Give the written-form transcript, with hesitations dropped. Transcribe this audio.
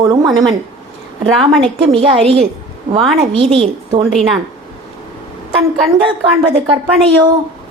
போலும் அனுமன் ராமனுக்கு மிக அருகில் வான வீதியில் தோன்றினான். தன் கண்கள் காண்பது கற்பனையோ?